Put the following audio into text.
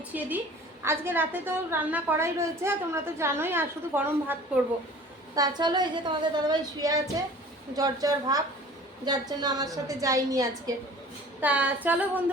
গুছিয়ে দিই। আজকে রাতে তো রান্না করাই রয়েছে, তোমরা তো জানোই, আর শুধু গরম ভাত করব। তা চলো, এই যে তোমাদের দাদাভাই শুয়ে আছে, জ্বর জ্বর ভাব, যার জন্য আমার সাথে যাইনি আজকে। তা চলো বন্ধু।